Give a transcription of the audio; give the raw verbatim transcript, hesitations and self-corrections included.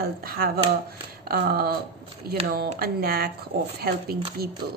have a, uh, you know, a knack of helping people.